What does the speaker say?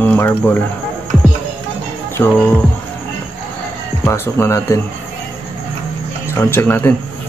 Marble. So pasok na natin. Sound check natin.